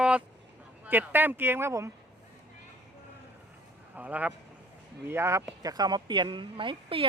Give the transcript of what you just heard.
อร์7แต้มเกมครับผม เอาละครับ วียะครับจะเข้ามาเปลี่ยนไหมเปลี่ยน